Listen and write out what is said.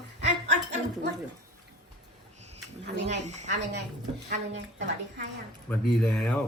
ทำยังไงทำยังไงทำยังไง สวัสดีค่ะยัง สวัสดีแล้ว